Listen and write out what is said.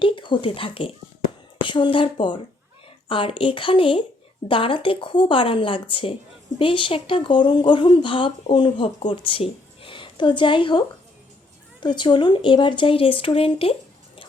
হতে থাকে সন্ধ্যার পর। আর এখানে দাঁড়াতে খুব আরাম লাগছে, বেশ একটা গরম গরম ভাব অনুভব করছি। তো যাই হোক, তো চলুন এবার যাই রেস্টুরেন্টে।